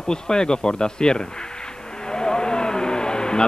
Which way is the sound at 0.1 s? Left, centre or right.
Left.